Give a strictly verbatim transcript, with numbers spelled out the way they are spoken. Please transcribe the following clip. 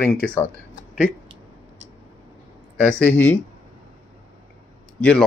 Ring के साथ है, ठीक। ऐसे ही ये लॉक।